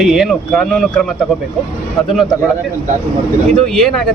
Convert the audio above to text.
ಏನು ಕಾನೂನು ಕ್ರಮ ತಗೋಬೇಕು ಅದನ್ನು ತಗೊಳಕ್ಕೆ. ಇದು ಏನಾಗುತ್ತೆ?